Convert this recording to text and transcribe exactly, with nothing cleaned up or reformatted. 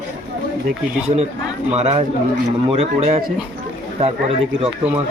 দেখি পিছনে মারা উম, মরে পড়ে আছে। তারপরে দেখি রক্ত।